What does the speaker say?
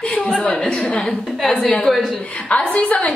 It's 11. Ask me a question. I see something.